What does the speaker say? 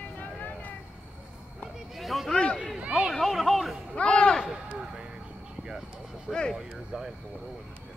Go three. Hold it, hold it, hold it. Hold it. Took her advantage, and she got Hey. Designed for women.